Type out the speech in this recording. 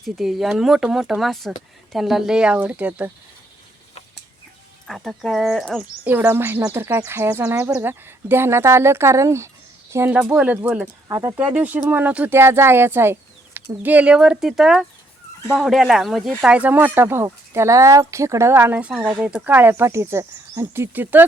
ते आणि मोठं मोठं मासं त्यांना लय आवडतात. आता काय एवढा महिना तर काय खायचा नाही बरं का. ध्यानात आलं कारण ह्यांना बोलत बोलत आता त्या दिवशीच म्हणत होत्या जायचं आहे. गेल्यावर तिथं भावड्याला म्हणजे ताईचा मोठा भाऊ त्याला खेकडं आणायला सांगायचं इथं काळ्या पाठीचं आणि ती तिथंच.